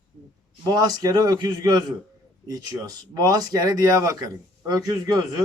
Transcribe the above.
Boğazkere öküz gözü içiyoruz. Boğazkere Diyarbakır'ın. Öküz gözü.